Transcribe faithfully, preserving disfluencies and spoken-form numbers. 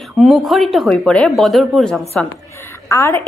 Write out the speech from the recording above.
মুখৰিত হৈ পৰে বদৰপুৰ জংচন। আৰ।